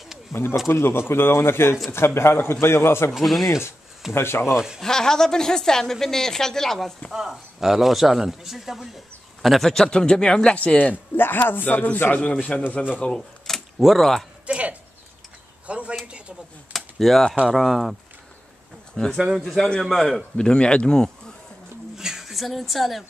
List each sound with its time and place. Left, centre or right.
0.3 s speech: left
3.1 s speech: centre
4.1 s speech: left
4.6 s speech: centre
4.8 s a woman's voice: centre
7.1 s speech: centre; by 10.9 s left
10.9 s a man's voice: left
13.7 s speech: centre
14.4 s speech: right
16.7 s a sound: centre
17.5 s speech: centre
19.1 s speech: centre
20.2 s a woman's voice: centre
21.9 s a woman's voice: centre